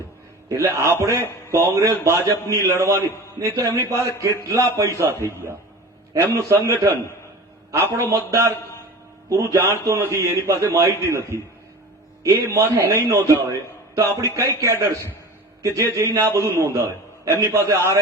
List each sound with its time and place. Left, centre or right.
0.8 s a man's voice: right
6.1 s a man's voice: right